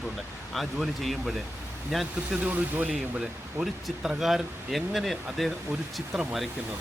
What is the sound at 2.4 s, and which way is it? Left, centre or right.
Speech, right.